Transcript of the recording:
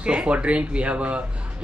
So for drink we have a